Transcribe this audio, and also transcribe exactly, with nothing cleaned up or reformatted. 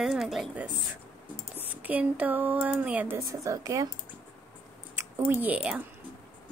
Let's make like this. Skin tone, yeah, this is okay. Oh yeah.